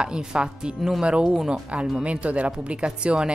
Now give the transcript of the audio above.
Infatti numero 1 al momento della pubblicazione.